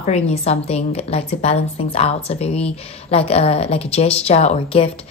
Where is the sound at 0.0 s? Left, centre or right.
Left.